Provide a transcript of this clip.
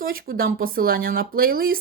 Точку, дам посилання на плейлист.